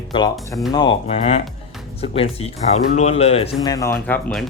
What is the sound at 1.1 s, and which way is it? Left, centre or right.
Speech, centre.